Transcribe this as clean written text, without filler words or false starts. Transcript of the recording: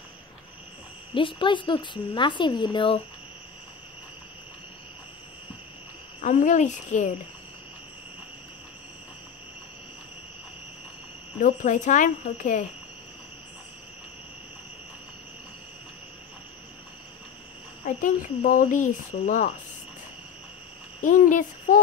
This place looks massive, you know. I'm really scared. No playtime? Okay. I think Baldi is lost in this forest.